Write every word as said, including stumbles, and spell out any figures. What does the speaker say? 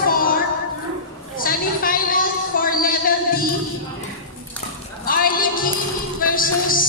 Four, semifinals for level D, Arlie King versus.